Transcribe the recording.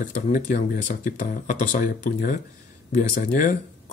Elektronik yang biasa kita atau saya punya, biasanya.